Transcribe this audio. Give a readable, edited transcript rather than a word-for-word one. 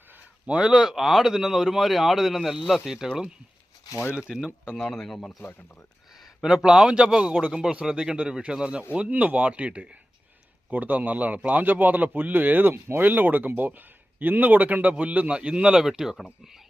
മുയൽ ആട് തിന്നുന്ന ഒരുമാതിരി ആട് തിന്നുന്ന എല്ലാ തീറ്റകളും മുയൽ തിന്നും എന്നാണ് നിങ്ങൾ മനസ്സിലാക്കേണ്ടത്. പിന്നെ പ്ലാവും ചപ്പൊക്കെ കൊടുക്കുമ്പോൾ ശ്രദ്ധിക്കേണ്ട ഒരു വിഷയം എന്ന് പറഞ്ഞാൽ ഒന്ന് വാട്ടിയിട്ട് കൊടുത്താൽ നല്ലതാണ്. പ്ലാവും ചപ്പ് മാത്രമല്ല, പുല്ല് ഏതും മുയലിന് കൊടുക്കുമ്പോൾ ഇന്ന് കൊടുക്കേണ്ട പുല്ല് ഇന്നലെ വെട്ടി വെക്കണം.